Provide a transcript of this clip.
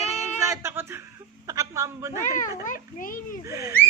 Inside, takot, takot maambunan. Wow, what grade is it?